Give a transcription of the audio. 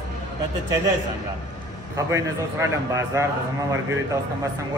دا ته چلی څنګه؟ خبرې نه زه اوس رالم بازار ته، زما ملګري تاسو ته ما څنګه.